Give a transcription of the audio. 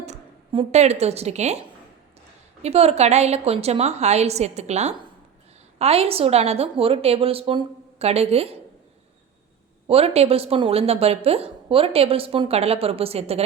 முட்டை எடுத்து வச்சுருக்கேன். இப்போ ஒரு கடாயில் கொஞ்சமாக ஆயில் சேர்த்துக்கலாம். ஆயில் சூடானதும் 1 டேபிள் ஸ்பூன் கடுகு, 1 டேபிள் ஸ்பூன் உளுந்தம்பருப்பு, 1 டேபிள் ஸ்பூன் கடலைப்பருப்பு சேர்த்துக்கிறேன்.